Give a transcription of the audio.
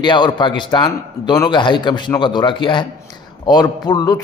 India और पाकिस्तान दोनों के हाई कमिश्नरों का दौरा किया है और पुरलुत्फ़।